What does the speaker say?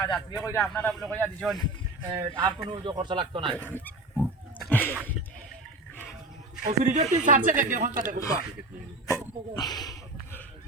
যাত্রী কইরা আপনারা বলে কইয়া দিছেন, আর কোনো খরচা লাগতো না। ও ফ্রিজের তিন ছাড়ছে কে এখন তাতে।